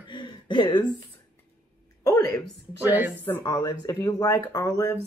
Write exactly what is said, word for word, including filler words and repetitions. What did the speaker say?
Is olives. Just Olives. Some olives. If you like olives,